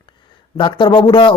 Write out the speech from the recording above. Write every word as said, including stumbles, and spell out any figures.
ডাক্তারবাবুরা।